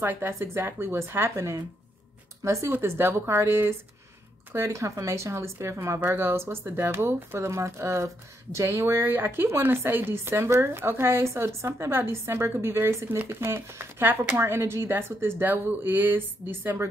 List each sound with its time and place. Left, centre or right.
0.0 s speech: right
2.7 s speech: right